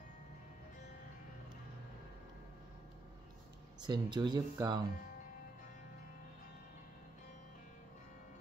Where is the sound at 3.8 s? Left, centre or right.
Centre.